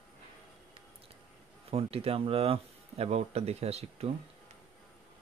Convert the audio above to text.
ফোনটিতে আমরা অ্যাবাউটটা দেখে আসি একটু।